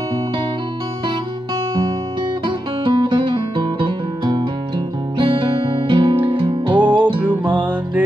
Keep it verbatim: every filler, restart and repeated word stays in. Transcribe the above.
Oh, Blue Monday.